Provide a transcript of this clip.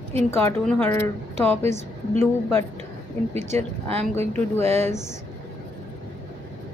In cartoon her top is blue, but in picture I am going to do as.